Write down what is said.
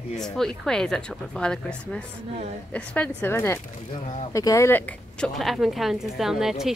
It's 40 quid at Chocolate Father Christmas. Expensive, isn't it? There you go, look. Chocolate advent calendars down there,